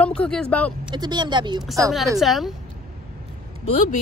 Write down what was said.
Cookie is about It's a BMW. 7 out of 10. Blue.